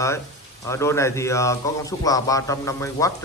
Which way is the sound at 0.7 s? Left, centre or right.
Centre.